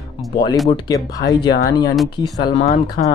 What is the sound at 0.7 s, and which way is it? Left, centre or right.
Speech, centre.